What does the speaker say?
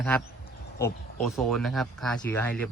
นะครับ อบโอโซนนะครับฆ่าเชื้อให้เรียบ